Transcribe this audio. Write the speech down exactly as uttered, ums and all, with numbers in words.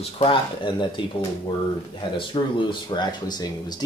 crap and that people were had a screw loose for actually saying it was